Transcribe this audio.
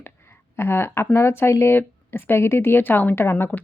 আপনারা চাইলে স্প্যাগেটি দিয়ে চাউমিনটা রান্না করতে।